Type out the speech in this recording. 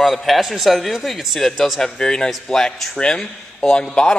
On the passenger side of the vehicle, you can see that it does have very nice black trim along the bottom.